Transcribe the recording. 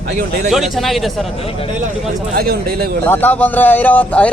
ಹಾಗೆ ಒಂದು ಡೈಲಾಗ್. ಜೋಡಿ ಚೆನ್ನಾಗಿದೆ ಸರ್ ಅದು. ಹಾಗೆ ಒಂದು ಡೈಲಾಗ್. ರಥ ಬಂದ್ರೆ ಐರಾವತ್.